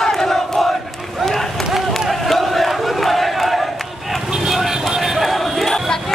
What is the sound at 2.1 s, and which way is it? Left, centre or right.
Battle cry, centre.